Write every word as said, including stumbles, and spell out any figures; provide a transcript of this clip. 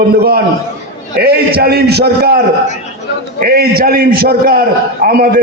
বন্ধুগণ, এই জালিম সরকার, এই জালিম সরকার আমাদের।